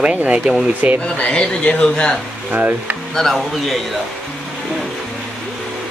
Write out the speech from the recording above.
Bé này cho mọi người xem. Cái này thấy nó dễ thương ha. Ừ. Nó đâu có ghê gì đâu.